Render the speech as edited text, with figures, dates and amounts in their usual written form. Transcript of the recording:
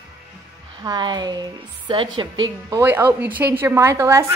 Hi, such a big boy. Oh, you changed your mind the last